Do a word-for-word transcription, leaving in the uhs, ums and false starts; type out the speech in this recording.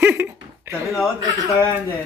También la otra que estaba en de.